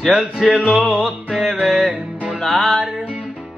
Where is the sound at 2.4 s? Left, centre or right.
Centre.